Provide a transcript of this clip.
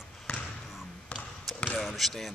We got to understand.